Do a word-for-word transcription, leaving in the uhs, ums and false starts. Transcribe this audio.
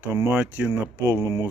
Автоматі на повному.